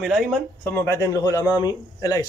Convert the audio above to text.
الأيمن، ثم بعدين اللي هو الامامي الأيسر.